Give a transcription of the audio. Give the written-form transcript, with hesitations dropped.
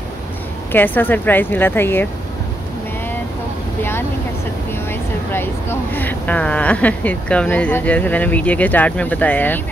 कैसा सरप्राइज़ मिला था ये? मैं तो बयान नहीं कर सकती हूँ इस सरप्राइज़ को। हाँ, इसको हमने जैसे मैंने वीडियो के स्टार्ट में बताया है।